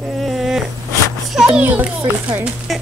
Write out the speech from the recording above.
It's a new look for you, Carter.